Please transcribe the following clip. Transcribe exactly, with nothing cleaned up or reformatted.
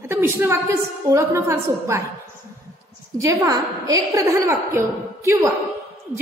आता मिश्र वाक्य ओळखणं फार सोपं आहे. जेव्हा एक प्रधान वाक्य किंवा.